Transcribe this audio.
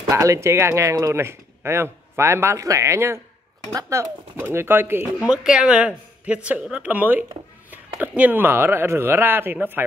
Đã lên chế ga ngang luôn này, thấy không? Và em bán rẻ nhá, không đắt đâu. Mọi người coi kỹ, mới keng này, thiệt sự rất là mới. Tất nhiên mở ra rửa ra thì nó phải.